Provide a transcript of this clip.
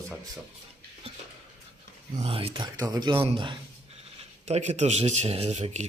Saksofon. No i tak to wygląda. Takie to życie jest w Egipcie.